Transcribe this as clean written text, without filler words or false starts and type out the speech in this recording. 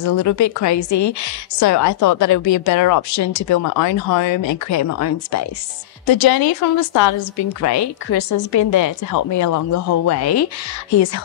A little bit crazy, so I thought that it would be a better option to build my own home and create my own space. The journey from the start has been great. Chris has been there to help me along the whole way. He's